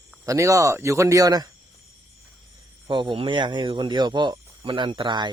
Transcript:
ตอนนี้ก็อยู่คนเดียวนะ เพราะผมไม่อยากให้อยู่คนเดียวเพราะมันอันตราย